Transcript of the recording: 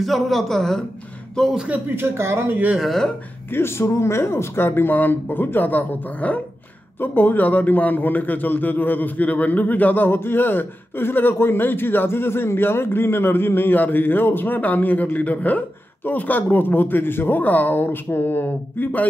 हो जाता है। तो उसके पीछे कारण ये है कि शुरू में उसका डिमांड बहुत ज़्यादा होता है, तो बहुत ज़्यादा डिमांड होने के चलते जो है तो उसकी रेवेन्यू भी ज़्यादा होती है। तो इसलिए अगर कोई नई चीज़ आती है, जैसे इंडिया में ग्रीन एनर्जी नहीं आ रही है और उसमें अडानी अगर लीडर है तो उसका ग्रोथ बहुत तेज़ी से होगा और उसको P by।